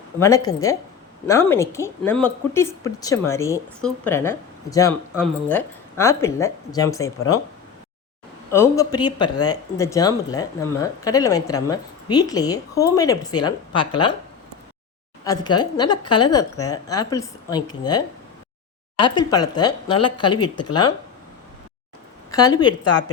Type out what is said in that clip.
வணக்கங்க. நாம் இன்னைக்கு நம்ம குட்டீஸ் பிடிச்ச மாதிரி சூப்பரான ஜாம், ஆமாங்க, ஆப்பிளில் ஜாம் செய்ய போகிறோம். அவங்க பிரியப்படுற இந்த ஜாமுகளை நம்ம கடையில் வாங்கி தராமல் வீட்டிலேயே ஹோம்மேட் எப்படி செய்யலாம்னு பார்க்கலாம். அதுக்காக நல்லா கலராக இருக்கிற ஆப்பிள்ஸ் வாங்கிக்கோங்க. ஆப்பிள் பழத்தை நல்லா கழுவி எடுத்துக்கலாம். கழுவி எடுத்த ஆப்பிள்.